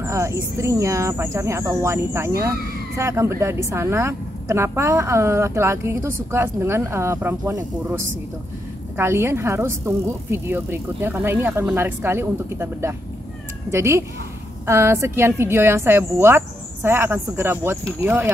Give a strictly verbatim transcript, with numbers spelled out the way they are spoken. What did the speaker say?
uh, istrinya, pacarnya, atau wanitanya. Saya akan bedah di sana kenapa laki-laki uh, itu suka dengan uh, perempuan yang kurus gitu. Kalian harus tunggu video berikutnya karena ini akan menarik sekali untuk kita bedah. Jadi uh, sekian video yang saya buat. Saya akan segera buat video yang